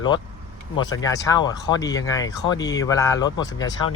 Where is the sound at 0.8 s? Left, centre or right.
Centre.